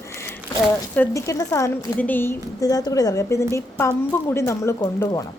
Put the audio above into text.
ശ്രദ്ധിക്കേണ്ട സാധനം ഇതിന്റെ ഈ ഇതിനകത്ത് കൂടി ഇറങ്ങി. അപ്പോൾ ഇതിന്റെ ഈ പമ്പും കൂടി നമ്മൾ കൊണ്ടുപോകണം.